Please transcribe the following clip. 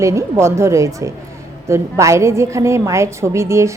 বন্ধ রয়েছে। তো বাইরে যেখানে মায়ের ছবি দিয়ে।